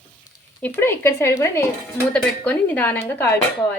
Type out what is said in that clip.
ఇప్పుడు ఇక్కడ సైడ్ కూడా మూత పెట్టుకొని నిదానంగా కాల్చుకోవాలి.